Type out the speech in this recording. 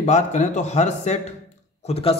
बात करें तो हर सेट खुद का।